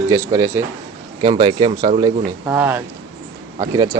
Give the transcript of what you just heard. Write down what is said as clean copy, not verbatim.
Adjust કરે છે. કેમ ભાઈ, કેમ સારું લાગ્યું ને? હા. આખી રાત.